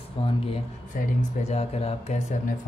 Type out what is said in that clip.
Phone की settings पे जाकर आप कैसे अपने।